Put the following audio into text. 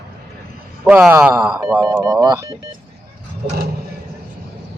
বাহ বাহ বাহ বাহ বাহ।